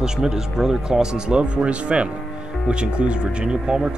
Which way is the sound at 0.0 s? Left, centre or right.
Centre.